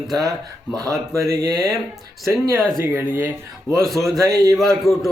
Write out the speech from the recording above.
ಮಹಾತ್ಮರಿಗೆ, ಸನ್ಯಾಸಿಗಳಿಗೆ ವಸುಧೈವ.